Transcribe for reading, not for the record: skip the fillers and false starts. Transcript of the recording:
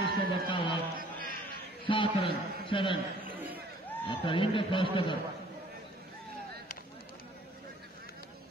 बढ़ता हुआ 7 run, 7 after in the first over.